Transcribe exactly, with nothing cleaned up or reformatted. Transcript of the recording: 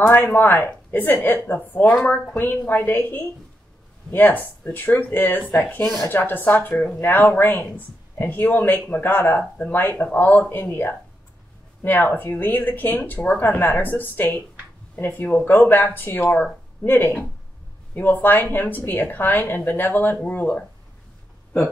My, my, isn't it the former Queen Vaidehi? Yes, the truth is that King Ajatasatru now reigns, and he will make Magadha the might of all of India. Now, if you leave the king to work on matters of state, and if you will go back to your knitting, you will find him to be a kind and benevolent ruler.